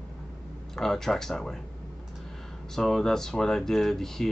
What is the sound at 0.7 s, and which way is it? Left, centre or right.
Speech, centre.